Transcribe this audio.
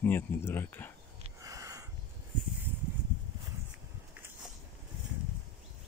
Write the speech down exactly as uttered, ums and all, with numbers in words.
Нет, не дурака.